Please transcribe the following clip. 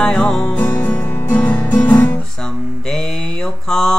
Own. Someday you'll call.